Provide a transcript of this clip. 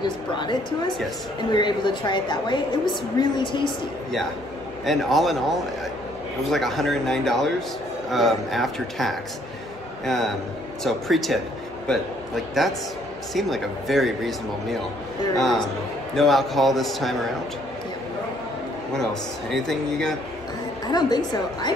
Just brought it to us. Yes. And we were able to try it that way. It was really tasty. Yeah. And all in all, it was like $109 after tax. So pre-tip, but like that's seemed like a very reasonable meal. Very reasonable. No alcohol this time around. Yeah. What else? Anything you got? I don't think so. I